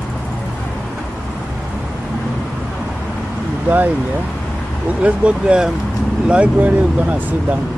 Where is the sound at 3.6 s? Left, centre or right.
Right.